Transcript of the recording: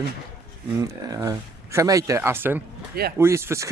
Gemeente Assen. Ja. Hoe is